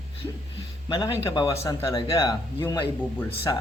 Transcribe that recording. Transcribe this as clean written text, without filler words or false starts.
Malaking kabawasan talaga yung maibubulsa.